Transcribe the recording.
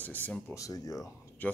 It's a same procedure. Just